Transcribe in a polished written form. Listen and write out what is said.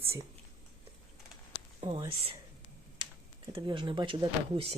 Ось. Я ж не бачу, де та гусінь.